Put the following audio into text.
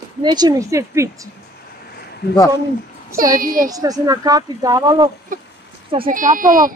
Neće mi htjet pit. Da. S onim šta je bilo, šta se na kapi davalo, šta se kapalo.